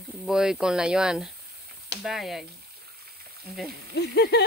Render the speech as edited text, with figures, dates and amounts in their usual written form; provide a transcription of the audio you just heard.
Voy con la Joana. Vaya.